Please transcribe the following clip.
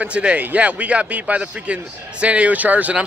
Today. Yeah, we got beat by the freaking San Diego Chargers, and I'm